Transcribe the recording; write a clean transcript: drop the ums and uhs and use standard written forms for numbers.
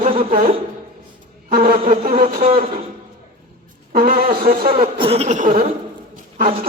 সহযোগিতায় আমরা প্রতি বছর ওনারা সোশ্যাল অ্যাক্টিভিটি করেন। আজকে।